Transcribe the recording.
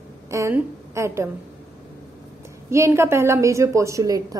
an atom. ये इनका पहला मेजर पोस्टुलेट था।